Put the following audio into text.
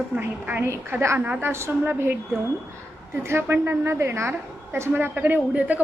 नाहीत आणि एखाद्या अनाथ आश्रमला भेट देऊन तिथे आपण त्यांना देणार. त्याच्यामध्ये आपल्याकडे एवढे तर.